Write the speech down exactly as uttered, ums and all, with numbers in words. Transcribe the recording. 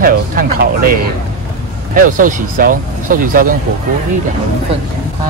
还有炭烤类，还有寿喜烧，寿喜烧跟火锅，一两人份。它。